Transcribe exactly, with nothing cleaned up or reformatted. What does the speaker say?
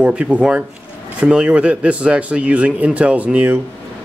For people who aren't familiar with it, this is actually using Intel's new